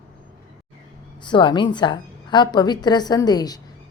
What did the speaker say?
स्वामींचा हा पवित्र संदेश.